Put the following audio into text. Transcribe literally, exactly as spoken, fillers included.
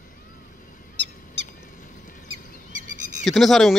कितने सारे होंगे?